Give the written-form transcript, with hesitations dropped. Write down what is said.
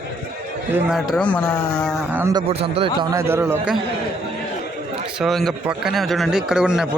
ఇది మ్యాటర్. మన అనంతపూర్ సంతలో ఇట్లా ఉన్నాయి ధరలు. ఓకే, సో ఇంకా పక్కనే చూడండి, ఇక్కడ కూడా ఉన్నాయి.